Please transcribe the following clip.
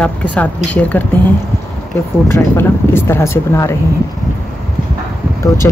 आपके साथ भी शेयर करते हैं कि फ्रूट ट्राइफल हम किस तरह से बना रहे हैं। तो चलिए।